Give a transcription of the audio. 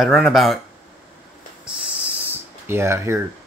I'd run about, yeah, here.